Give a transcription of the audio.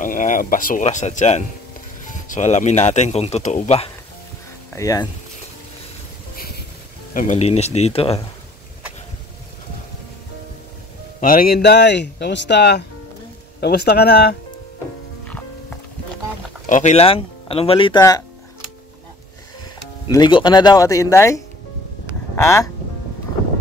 Mga basura sa tiyan. So alamin natin kung totoo ba. Ayan. Ay, malinis dito ah. Maring Inday, kamusta? Kamusta ka na? Okay lang? Anong balita? Naligo ka na daw, Ate Inday? Ha?